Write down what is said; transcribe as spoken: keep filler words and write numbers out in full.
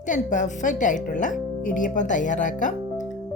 And perfect ആയിട്ടുള്ള ഇടിയപ്പം തയ്യാറാക്കാം.